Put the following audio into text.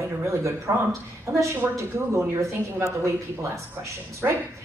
A really good prompt, unless you worked at Google and you were thinking about the way people ask questions, right?